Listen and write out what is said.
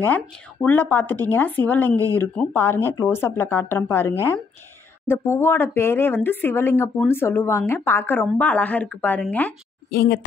உள்ளே பார்த்துட்டிங்கன்னா சிவலிங்கம் இருக்கும் பாருங்கள். க்ளோஸ்அப்பில் காட்டுறேன் பாருங்கள். இந்த பூவோட பேரே வந்து சிவலிங்க பூன்னு சொல்லுவாங்க. பார்க்க ரொம்ப அழகாக இருக்குது பாருங்கள். எங்கள்.